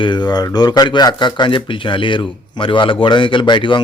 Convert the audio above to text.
Door కాడికి పోయి అక్క అక్క అని చెప్పి పిలిచిన లేరు. మరి వాళ్ళ గోడ మీదకి వెళ్ళి బయటికి.